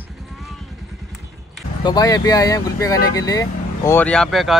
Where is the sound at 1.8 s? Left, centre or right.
Centre.